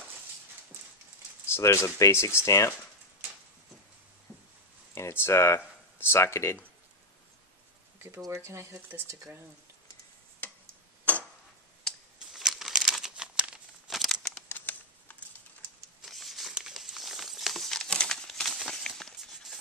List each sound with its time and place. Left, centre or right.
1.5 s speech: left
4.9 s speech: left
8.4 s speech: right
11.1 s tick-tock: left
12.2 s crumpling: centre
13.2 s crumpling: centre
13.8 s crumpling: centre
14.5 s shuffling cards: left
16.0 s a sound: centre
16.5 s crumpling: centre